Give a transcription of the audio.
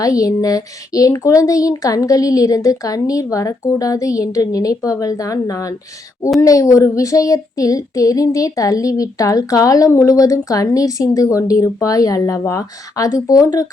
என்ன? என் குழந்தையின் கண்களிலிருந்து கண்ணீர் வரக்கூடாது என்று நினைப்பவள்தான் நான். உன்னை ஒரு விஷயத்தில் தெரிந்தே தள்ளிவிட்டால் காலம் முழுவதும் கண்ணீர் சிந்து கொண்டிருப்பாய் அல்லவா? அதுபோன்று.